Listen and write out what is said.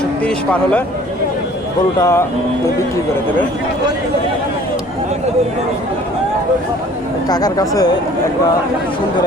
30 পার হলে গরুটা বিক্রি করে দেবে। কাকার কাছে একটা সুন্দর।